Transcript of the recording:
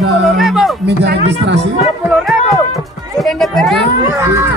Meja registrasi. 20.000. Sudah DPR.